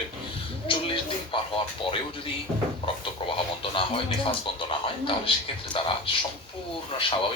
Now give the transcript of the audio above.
40 দিন পার হওয়ার পরেও যদি রক্ত প্রবাহ বন্ধ না হয়, নেফাস বন্ধ না হয়, তাহলে সেক্ষেত্রে তারা সম্পূর্ণ স্বাভাবিক।